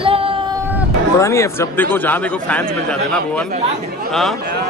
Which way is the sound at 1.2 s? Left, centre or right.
Centre.